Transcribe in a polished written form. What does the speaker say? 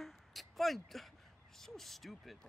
Fine. You're so stupid.